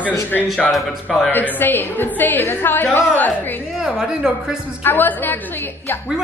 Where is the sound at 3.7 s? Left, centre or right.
Centre.